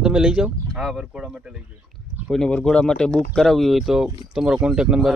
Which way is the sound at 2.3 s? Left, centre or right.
Centre.